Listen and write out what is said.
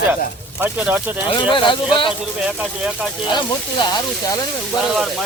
78, 78, 80, 81, 81 રૂપિયા, 81, 81. અરે મોટી સારું છે, હાલો ને ઉભા રહો.